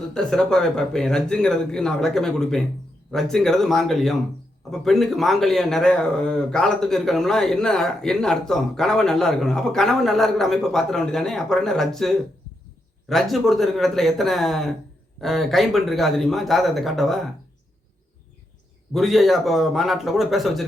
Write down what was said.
சிறப்பாகவே பார்ப்பேன். ரஜ்ஜுங்கிறதுக்கு நான் விளக்கமே கொடுப்பேன். ரஜ்ஜுங்கிறது மாங்கல்யம். அப்போ பெண்ணுக்கு மாங்கல்யம் நிறைய காலத்துக்கு இருக்கணும்னா என்ன என்ன அர்த்தம்? கணவன் நல்லா இருக்கணும். அப்போ கணவன் நல்லா இருக்கிற அமைப்பை பார்த்துட வேண்டியதானே. அப்புறம் என்ன ரஜ்ஜு? ரஜ்ஜு பொறுத்த இருக்கிற இடத்துல எத்தனை கைம்பெண் இருக்கா தெரியுமா? ஜாதகத்தை காட்டவா? குருஜி ஐயா இப்போ மாநாட்டில் கூட பேச வச்சிருக்க.